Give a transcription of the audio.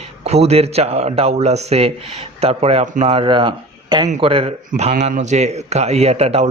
খুদের ডাউল আছে, তারপরে আপনার অ্যাঙ্করের ভাঙানো যে ইয়াটা ডাউল।